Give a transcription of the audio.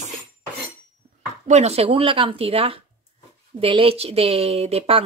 Bueno, según la cantidad de leche, de pan.